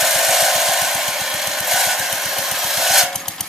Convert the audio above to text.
(no speech)